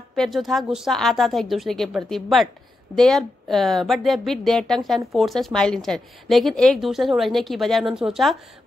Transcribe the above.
पर जो था गुस्सा आता था एक दूसरे के प्रति। But they bit their tongues and forced smile inside. लेकिन एक दूसरे से उलझने की बजाय उन्होंने सोचा।